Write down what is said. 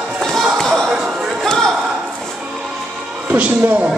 Push him off.